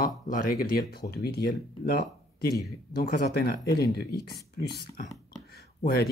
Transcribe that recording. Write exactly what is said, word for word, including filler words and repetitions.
La règle ديال produit ديال la dérivée. Donc غتعطينا ln de x plus un وهذه.